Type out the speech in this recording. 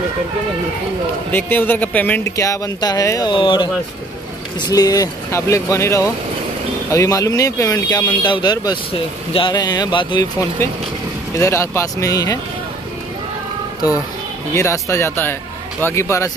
देखते हैं उधर का पेमेंट क्या बनता है, और इसलिए आप लोग बने रहो। अभी मालूम नहीं पेमेंट क्या बनता है उधर, बस जा रहे हैं, बात हुई फ़ोन पे, इधर आस पास में ही है। तो ये रास्ता जाता है वाकीपारा से।